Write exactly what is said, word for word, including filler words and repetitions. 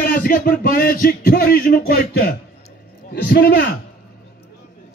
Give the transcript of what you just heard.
Orasiga bir болельщик to'rt yuz ming qo'yibdi. Ismi nima?